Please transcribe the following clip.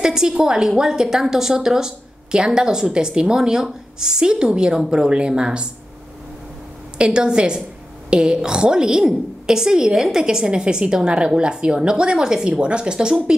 Este chico, al igual que tantos otros que han dado su testimonio, sí tuvieron problemas. Entonces, jolín, es evidente que se necesita una regulación. No podemos decir, bueno, es que esto es un